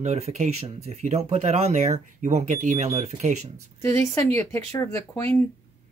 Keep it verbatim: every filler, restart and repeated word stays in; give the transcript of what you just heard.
Notifications. If you don't put that on there, you won't get the email notifications. Do they send you a picture of the coin?